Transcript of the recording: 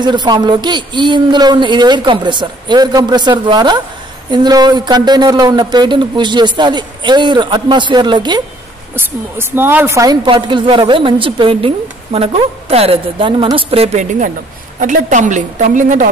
ఫామ్లోకి ఈ ఇందులో ఉన్న ఇది ఎయిర్ కంప్రెసర్ ద్వారా ఇందులో ఈ కంటైనర్లో ఉన్న పెయింట్ని పుష్ చేస్తే అది ఎయిర్ అట్మాస్ఫియర్లోకి small fine particles ద్వారా పోయి మంచి పెయింటింగ్ మనకు తయారవుతుంది. దాన్ని మనం స్ప్రే పెయింటింగ్ అంటాం. అట్లే టంబ్లింగ్ అంటే.